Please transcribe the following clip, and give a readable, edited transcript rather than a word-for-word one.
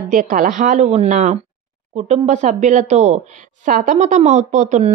మధ్య కలహాలు ఉన్నా, కుటుంబ సభ్యులతో సతమతమవుతున్న.